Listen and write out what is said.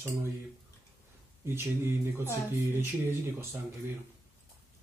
Sono i negozietti dei cinesi, ti costa anche meno.